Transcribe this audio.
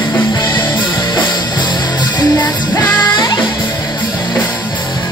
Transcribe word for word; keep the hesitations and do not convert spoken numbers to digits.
And that's right.